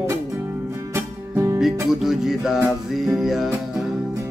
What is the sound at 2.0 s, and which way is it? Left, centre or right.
Music, centre.